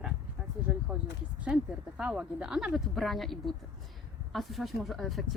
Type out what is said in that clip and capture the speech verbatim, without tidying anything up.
Tak, jeżeli chodzi o jakieś sprzęty, R T V, A G D, a nawet ubrania i buty. A słyszałaś może o efekcie